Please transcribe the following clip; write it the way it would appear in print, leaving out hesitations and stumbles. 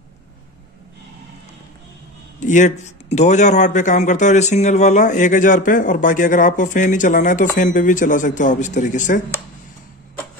ये 2000 वाट पे काम करता है और ये सिंगल वाला 1000 पे। और बाकी अगर आपको फैन ही चलाना है तो फैन पे भी चला सकते हो आप इस तरीके से।